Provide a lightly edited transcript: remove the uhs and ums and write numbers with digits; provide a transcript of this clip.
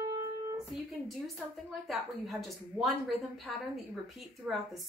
So you can do something like that where you have just one rhythm pattern that you repeat throughout the